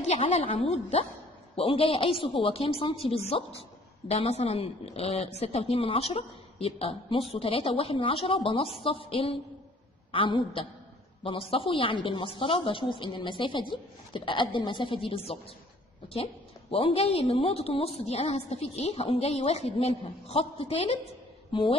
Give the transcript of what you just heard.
على العمود ده وأقوم جاية قايسه هو كام سنتي بالظبط. ده مثلا 6.2، يبقى نصه 3.1. بنصف العمود ده، بنصفه يعني بالمسطره، بشوف ان المسافة دي تبقى قد المسافة دي بالظبط. Okay، وأقوم جاي من نقطة النص دي أنا هستفيد إيه؟ هقوم جاي واخد منها خط ثالث.